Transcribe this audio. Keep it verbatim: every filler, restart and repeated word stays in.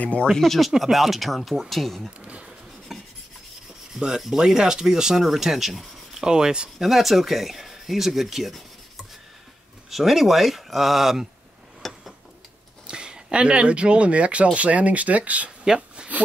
Anymore. He's just about to turn fourteen. But Blade has to be the center of attention. Always. And that's okay. He's a good kid. So anyway, um, the and, and original and the X L sanding sticks. Yep.